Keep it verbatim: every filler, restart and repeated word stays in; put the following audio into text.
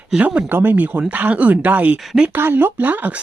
แล้วมันก็ไม่มีหนทางอื่นใดในการลบล้างอัก